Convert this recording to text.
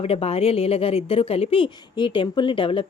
ఆవిడ భార్య లీల గారు ఇద్దరు కలిపి ఈ టెంపుల్ని డెవలప్.